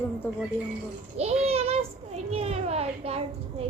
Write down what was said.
তো বডি অঙ্গ। এই আমার স্কুইড গেমের গার্ড হয়ে।